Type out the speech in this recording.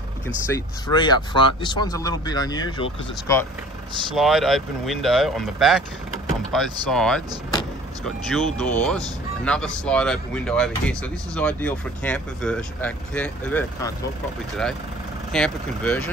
You can seat three up front. This one's a little bit unusual because it's got slide open window on the back on both sides. It's got dual doors, another slide open window over here. So this is ideal for a camper version. I can't talk properly today. Camper conversion.